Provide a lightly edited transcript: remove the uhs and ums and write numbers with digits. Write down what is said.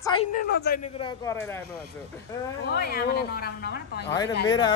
चाहिने नचाहिने कुरा कराइरहनु भएको छ। होइन, मेरो।